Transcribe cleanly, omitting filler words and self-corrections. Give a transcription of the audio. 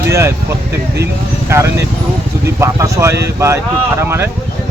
প্রত্যেক দিন কারেন্ট একটু যদি বাতাস হয় বা একটু ঠাড়া মারে।